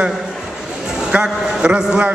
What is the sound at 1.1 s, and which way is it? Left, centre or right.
Speech, centre.